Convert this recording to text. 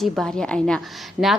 భార్య అయిన.